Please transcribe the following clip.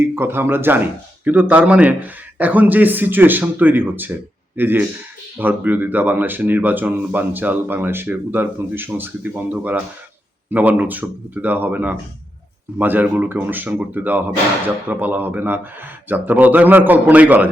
কথা আমরা জানি। কিন্তু তার মানে এখন যে সিচুয়েশন তৈরি হচ্ছে, এই যে ভারত বিরোধিতা, বাংলাদেশের নির্বাচন বানচাল, বাংলাদেশের উদারপন্থী সংস্কৃতি বন্ধ করা, নবান্ন উৎসব হতে দেওয়া হবে না, মাজারগুলোকে অনুষ্ঠান করতে দেওয়া হবে না, যাত্রাপালা হবে না, যাত্রাপালা তো এখন আর কল্পনাই করা যায়।